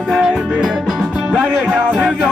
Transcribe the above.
Right here, y'all. Here we go.